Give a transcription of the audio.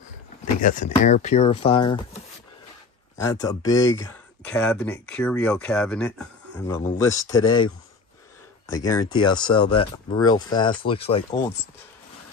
I think that's an air purifier. That's a big cabinet, curio cabinet. I'm going to list today. I guarantee I'll sell that real fast. Looks like old.